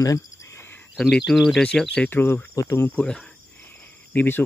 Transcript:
Sambil tu dah siap, saya terus potong rumput lah. Ni besok.